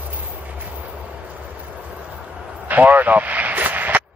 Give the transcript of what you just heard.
Far enough.